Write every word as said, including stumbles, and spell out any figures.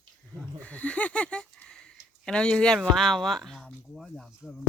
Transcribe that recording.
ขนมอยู่เพื่อนบ่เอาวะ ยามกูว่ายามเพื่อนมัน